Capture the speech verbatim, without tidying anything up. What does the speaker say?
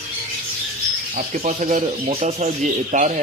आपके पास अगर मोटा सा तार है।